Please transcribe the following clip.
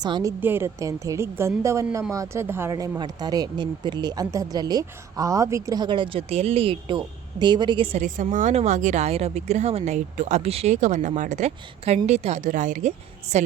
ಸಾನ್ನಿಧ್ಯ ಇರುತ್ತೆ ಅಂತ ಹೇಳಿ ಗಂಧವನ್ನು ಮಾತ್ರ ಧಾರಣೆ ಮಾಡ್ತಾರೆ, ನೆನಪಿರಲಿ. ಅಂತಹದ್ರಲ್ಲಿ ಆ ವಿಗ್ರಹಗಳ ಜೊತೆಯಲ್ಲಿ ಇಟ್ಟು ದೇವರಿಗೆ ಸರಿಸಮಾನವಾಗಿ ರಾಯರ ವಿಗ್ರಹವನ್ನು ಇಟ್ಟು ಅಭಿಷೇಕವನ್ನು ಮಾಡಿದ್ರೆ ಖಂಡಿತ ಅದು ರಾಯರಿಗೆ.